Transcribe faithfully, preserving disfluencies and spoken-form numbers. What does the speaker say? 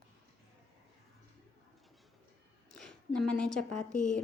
ನಮ್ಮನೆ ಚಪಾತಿ.